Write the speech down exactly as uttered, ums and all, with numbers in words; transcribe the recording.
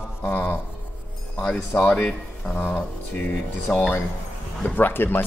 Uh, I decided uh, to design the bracket myself.